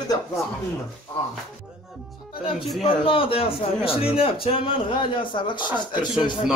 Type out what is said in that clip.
أنا تيبان ناضي يا صاحبي، شريناه بثمن غالي يا صاحبي. راك شفت. كرشو.